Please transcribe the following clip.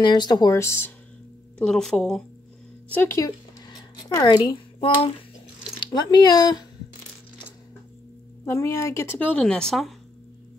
There's the horse, the little foal. So cute. Alrighty. Well, let me get to building this, huh?